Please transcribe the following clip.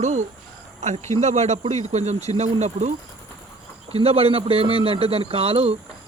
అది కింద పడ్డప్పుడు, ఇది కొంచెం చిన్నగా ఉన్నప్పుడు కింద పడినప్పుడు ఏమైందంటే దాని కాలు.